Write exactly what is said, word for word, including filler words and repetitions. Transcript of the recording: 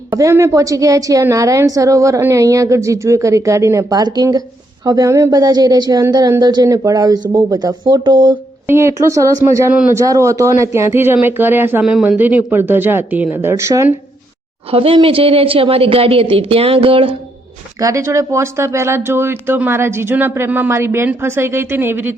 હવે અમે પહોંચી ગયા છીએ નારાયણ સરોવર અને અહીંયા આગળ જીજુએ કરી ગાડીને પાર્કિંગ. હવે અમે બધા જઈ રહ્યા છીએ અંદર. અંદર જઈને પડાવીશું બહુ બધા ફોટો. અહીંયા એટલો સરસ મજાનો નજારો હતો અને ત્યાંથી જ અમે કર્યા સામે મંદિરની ઉપર ધજા હતી એના દર્શન. હવે અમે જઈ રહ્યા છીએ અમારી ગાડી હતી ત્યાં આગળ. ગાડી જોડે પહોંચતા પહેલા જોયું તો મારા જીજુના પ્રેમમાં મારી બેન ફસાઈ ગઈ હતી ને એવી રીતે.